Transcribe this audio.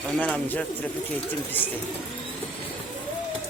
Ömer amca trafik eğitim pisti.